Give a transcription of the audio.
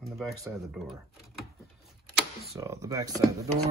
And the back side of the door. So the back side of the door.